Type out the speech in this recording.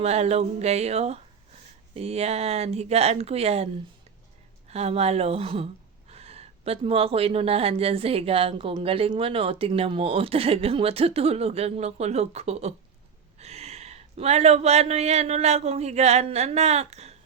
Malunggay, oh. Yan, higaan ko yan. Ha, Malo? Ba't mo ako inunahan dyan sa higaan ko? Ang galing mo, no? Tingnan mo, oh, talagang matutulog ang loko-loko. Malo, paano yan? Wala akong higaan, anak.